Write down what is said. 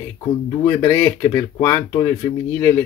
Con due break, per quanto nel femminile.